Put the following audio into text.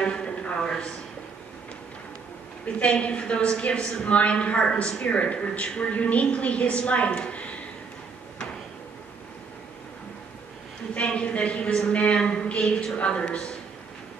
And ours. We thank you for those gifts of mind, heart, and spirit, which were uniquely his life. We thank you that he was a man who gave to others.